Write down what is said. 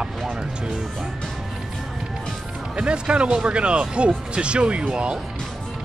One or two, but. And that's kind of what we're going to hope to show you all.